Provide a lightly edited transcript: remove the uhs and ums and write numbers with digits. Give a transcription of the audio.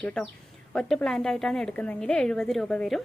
കേട്ടോ. ഒറ്റ പ്ലാന്റ് ആയിട്ടാണ് എടുക്കുന്നതെങ്കിൽ 70 രൂപ വരും.